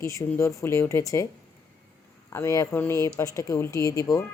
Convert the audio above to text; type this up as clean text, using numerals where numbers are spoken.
কি সুন্দর ফুলে উঠেছে। আমি এখন এই পাশটাকে উল্টিয়ে দিব।